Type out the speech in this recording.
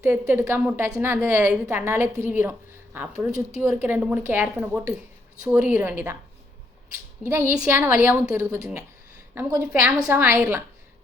தெத்து எடுக்காமல் விட்டாச்சுன்னா அந்த இது தன்னாலே திருவிரும். அப்புறம் சுற்றி ஒரு 2-3 கேர் பண்ண போட்டு சொருகிட வேண்டியதான். இதான் ஈஸியான வழியாகவும் தெரியுது பார்த்துங்க. நம்ம கொஞ்சம் ஃபேமஸாகவும் ஆயிடலாம்.